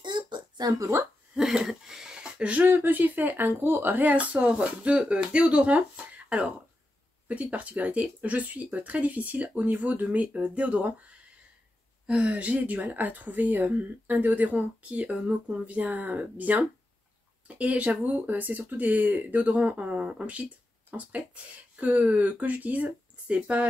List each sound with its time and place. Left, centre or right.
1.4 s a sound: centre
2.6 s speech: right
12.1 s speech: right